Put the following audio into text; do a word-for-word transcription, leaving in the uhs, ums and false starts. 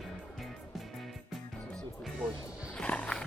Всіх.